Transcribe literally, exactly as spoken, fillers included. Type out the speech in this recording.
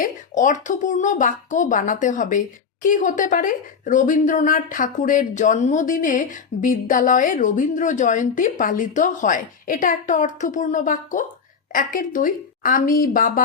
অর্থপূর্ণ বাক্য বানাতে হবে। কি হতে পারে? রবীন্দ্রনাথ ঠাকুরের জন্মদিনে বিদ্যালয়ে রবীন্দ্র জয়ন্তী পালিত হয়, এটা একটা অর্থপূর্ণ বাক্য। একের দুই, আমি বাবা।